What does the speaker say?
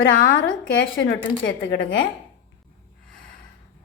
ஒரு 6 கேஷ்யூ நட்டும் சேர்த்துக்கிடுங்க.